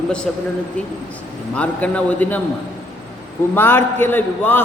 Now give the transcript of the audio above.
సభ్యులను దీవించండి. మార్కన్న వదినమ్మ కుమార్తెల వివాహ.